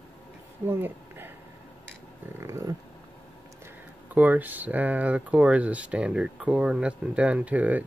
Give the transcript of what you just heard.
Flung it. Of course, the core is a standard core, nothing done to it,